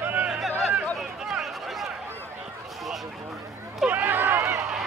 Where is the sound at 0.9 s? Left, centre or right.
Centre.